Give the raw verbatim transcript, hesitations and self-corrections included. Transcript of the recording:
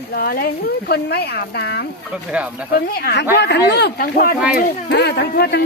รอเลยเฮ้ยคนไม่อาบน้ำ คนไม่อาบน้ำ คนไม่อาบ ทั้งพ่อทั้งลูก ทั้งพ่อทั้งลูก อ่าทั้งพ่อทั้ง